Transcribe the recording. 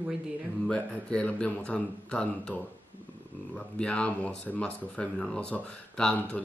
Vuoi dire? Beh, che l'abbiamo tanto, l'abbiamo, se è maschio o femmina non lo so, tanto.